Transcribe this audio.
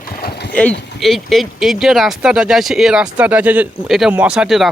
এই এই এই এই যে রাস্তাটা যাচ্ছে, এই রাস্তাটা আছে, এটা মশাটের।